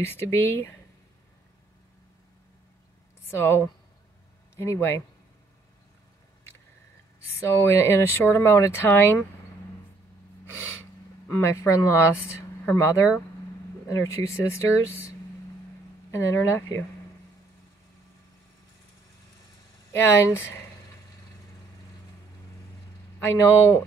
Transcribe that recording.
Used to be. So, anyway. So, in a short amount of time, my friend lost her mother and her two sisters, and then her nephew. And I know